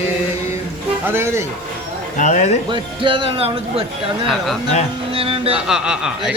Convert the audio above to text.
അതായത് അതായത് വെട്ടുക, അവിടെ വെട്ടുക, അങ്ങനെ ഒന്നങ്ങനെ.